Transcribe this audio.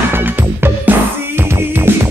See.